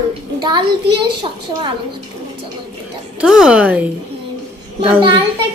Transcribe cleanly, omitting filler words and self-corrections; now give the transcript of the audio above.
ডাল দিয়ে সবসময় আলু ভর্তা মজা লাগে। তাই? ডালটা।